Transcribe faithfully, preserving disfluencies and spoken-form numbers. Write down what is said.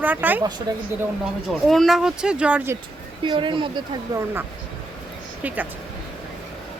পুরাটাই। পাঁচশো টাকা, কিন্তু এটা অন্য হবে জর্জেট। ওড়না হচ্ছে জর্জেট, পিওরের মধ্যে থাকবে ওড়না, ঠিক আছে।